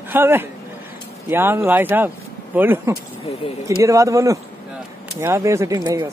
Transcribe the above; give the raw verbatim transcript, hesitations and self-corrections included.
अबे यहाँ पे भाई साहब बोलूँ, क्लियर बात बोलूँ, यहाँ पे शूटिंग नहीं हो।